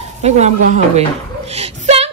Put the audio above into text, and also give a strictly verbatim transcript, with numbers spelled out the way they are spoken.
Look what I'm going home with. Some